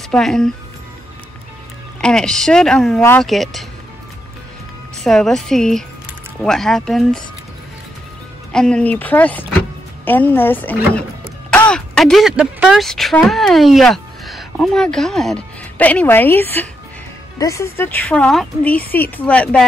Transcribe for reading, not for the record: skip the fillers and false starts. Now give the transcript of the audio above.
Button, and it should unlock it. So let's see what happens. And then you press in this and you, oh, I did it the first try. Oh my god. But anyways, this is the trunk. These seats let back.